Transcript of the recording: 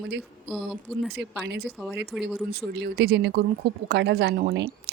मध्ये पूर्ण असे पाण्याचे फवारे थोडे वरून सोडले होते, जेणेकरून खूप उकाडा जाणवू नये.